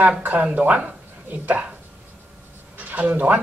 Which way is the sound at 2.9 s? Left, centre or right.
Right.